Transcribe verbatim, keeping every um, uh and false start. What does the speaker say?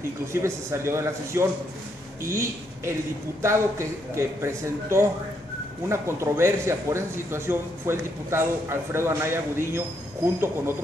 Inclusive se salió de la sesión y el diputado que, que presentó una controversia por esa situación fue el diputado Alfredo Anaya Gudiño, junto con otros.